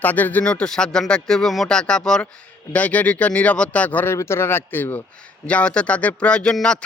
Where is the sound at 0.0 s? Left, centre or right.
Left.